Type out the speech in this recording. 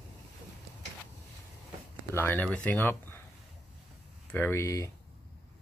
Line everything up. Very.